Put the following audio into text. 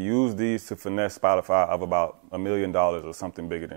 Use these to finesse Spotify of about $1 million or something bigger than.